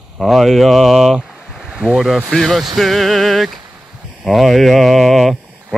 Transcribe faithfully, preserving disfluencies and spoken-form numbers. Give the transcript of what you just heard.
Aya, what a feel a stick. Aya.